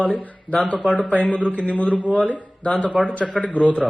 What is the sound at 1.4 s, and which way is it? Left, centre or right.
A man's voice, left.